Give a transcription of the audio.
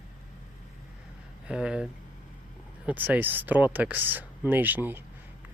Оцей стротекс нижній.